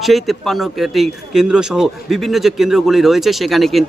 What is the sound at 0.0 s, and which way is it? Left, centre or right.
A man's voice, centre.